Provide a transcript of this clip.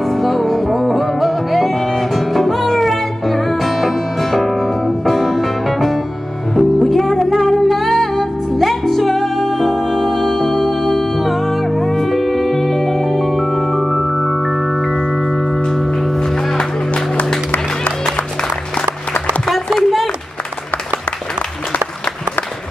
Slow, hey, but right now we got a lot of love to let show. All right. Herzlichen Dank.